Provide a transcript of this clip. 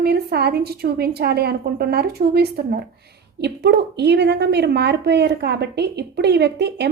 మీరు సాధించి చూపించాలి అనుకుంటున్నారు, చూపిస్తున్నారు. ఇప్పుడు ఈ విధంగా మీరు మారిపోయారు కాబట్టి ఇప్పుడు ఈ వ్యక్తి.